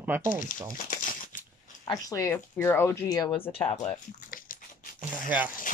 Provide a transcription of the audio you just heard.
My phone, so. Actually, if you're OG, it was a tablet. Yeah.